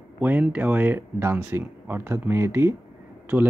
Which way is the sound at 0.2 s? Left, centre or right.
Right.